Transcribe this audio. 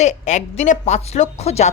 একদিনে 5 লক্ষ।